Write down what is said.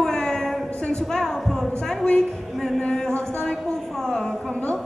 Censureret på Design Week, men havde stadigvæk brug for at komme med.